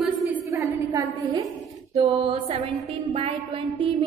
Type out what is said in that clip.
इसकी वैल्यू निकालते हैं तो 17 बाय 20।